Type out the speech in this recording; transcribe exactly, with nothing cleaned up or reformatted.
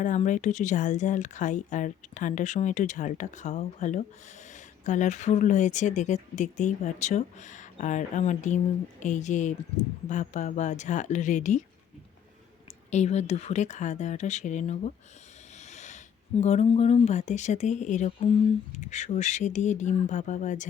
আর আমরা একটু একটু ঝাল ঝাল খাই, আর ঠান্ডার সময় একটু ঝালটা খাওয়াও ভালো। কালারফুল হয়েছে দেখে দেখতেই পাচ্ছ। আর আমার ডিম এই যে ভাপা বা ঝাল রেডি। এইবার দুপুরে খাওয়া দাওয়াটা সেরে নেব। গরম গরম ভাতের সাথে এরকম সর্ষে দিয়ে ডিম ভাপা বা ঝাল।